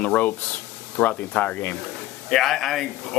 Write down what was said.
The ropes throughout the entire game. Yeah, I think.